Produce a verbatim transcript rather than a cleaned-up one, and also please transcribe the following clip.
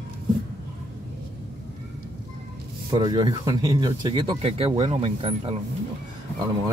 Pero yo oigo niños chiquitos, que qué bueno, me encantan los niños. A lo mejor.